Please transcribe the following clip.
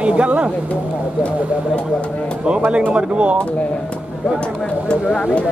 Igal lah. Oh, paling nomor 2.